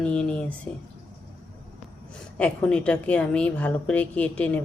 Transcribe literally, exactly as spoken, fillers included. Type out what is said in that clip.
নিয়ে নিয়েছি। এখন এটাকে আমি ভালো করে কেটে নেব।